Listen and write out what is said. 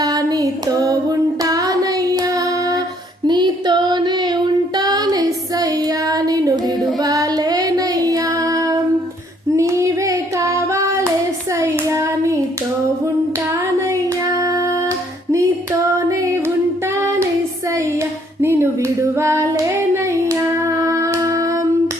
నీతో ఉంటానయ్యా, నీతోనే ఉంటానేసయ్యా, నిన్ను విడువలేనయ్యా. నీవే కావాలేసయ్యా, నీతో ఉంటానయ్యా, నీతోనే ఉంటానేసయ్యా, నిన్ను విడువలేనయ్యా.